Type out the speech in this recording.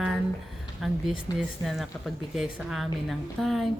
Ang business na nakapagbigay sa amin ng time.